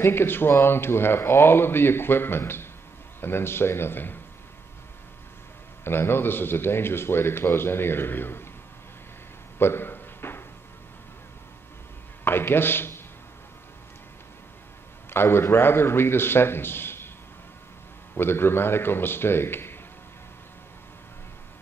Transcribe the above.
Think it's wrong to have all of the equipment and then say nothing. And I know this is a dangerous way to close any interview, but I guess I would rather read a sentence with a grammatical mistake.